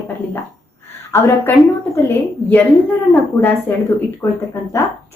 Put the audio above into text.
ಬರಲಿಲ್ಲ. ಅವರ ಕಣ್ಣೋಟದಲ್ಲೇ ಎಲ್ಲರನ್ನ ಕೂಡ ಸೆಳೆದು ಇಟ್ಕೊಳ್ತಕ್ಕಂಥ.